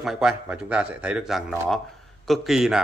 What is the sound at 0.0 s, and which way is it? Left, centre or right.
Speech, centre.